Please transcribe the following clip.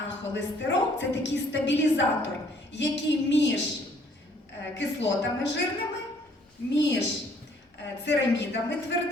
А холестерол – це такий стабілізатор, який між кислотами жирними, між церамідами твердими.